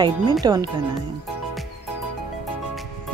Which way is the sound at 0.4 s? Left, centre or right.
Centre.